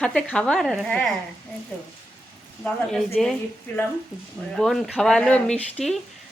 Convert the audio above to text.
হাতে খাবার আর হ্যাঁ, এই তো। এই যে গিফট পেলাম। বোন খাওয়ালো মিষ্টি।